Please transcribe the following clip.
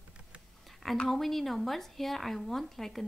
And how many numbers? Here I want like a